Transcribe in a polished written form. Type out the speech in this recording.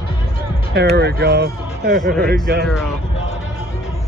There we go. There we go. 0.